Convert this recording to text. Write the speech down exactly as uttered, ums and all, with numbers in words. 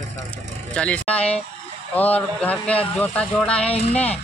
चालीस है और घर के जोता जोड़ा है इनने।